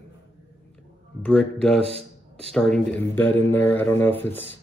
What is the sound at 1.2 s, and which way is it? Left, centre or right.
Speech, centre.